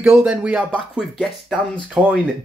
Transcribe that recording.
Go then, we are back with Guest Dan's coin.